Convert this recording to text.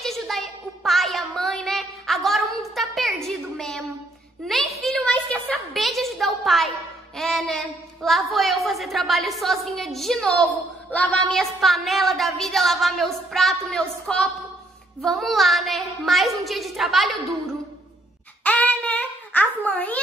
De ajudar o pai e a mãe, né? Agora o mundo tá perdido mesmo. Nem filho mais quer saber de ajudar o pai. É, né? Lá vou eu fazer trabalho sozinha de novo. Lavar minhas panelas da vida, lavar meus pratos, meus copos. Vamos lá, né? Mais um dia de trabalho duro. É, né? As mães.